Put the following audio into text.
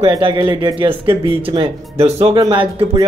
Quetta Gladiators के बीच में। दोस्तों अगर मैच के पूरे।